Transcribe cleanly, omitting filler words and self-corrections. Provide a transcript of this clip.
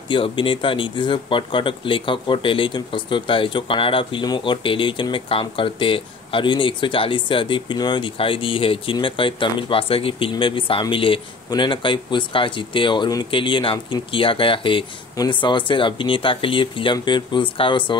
अभिनेता, निर्देशक, पटकथक, लेखक और टेलीविजन प्रस्तोता है जो कन्नड़ा फिल्मों और टेलीविजन में काम करते हैं। अरविंद 140 से अधिक फिल्मों में दिखाई दी है, जिनमें कई तमिल भाषा की फिल्में भी शामिल है। उन्होंने कई पुरस्कार जीते और उनके लिए नामांकन किया गया है। उन्हें सर्वश्रेष्ठ अभिनेता के लिए फिल्मफेयर पुरस्कार और।